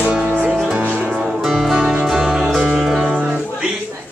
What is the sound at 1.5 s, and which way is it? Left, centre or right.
Music, centre.